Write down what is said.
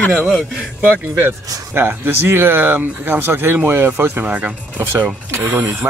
Naam ook. Fucking vet. Ja, dus hier gaan we straks hele mooie foto's mee maken. Of zo. Weet ik ook niet. Maar